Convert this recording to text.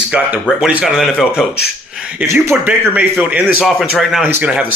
got an NFL coach. If you put Baker Mayfield in this offense right now, he's going to have the